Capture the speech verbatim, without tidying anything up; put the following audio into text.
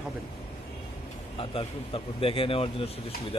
হবেন। আর তারপর তারপর দেখে নেওয়ার জন্য সুযোগ সুবিধা।